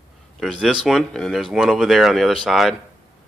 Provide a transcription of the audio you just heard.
There's this one, and then there's one over there on the other side.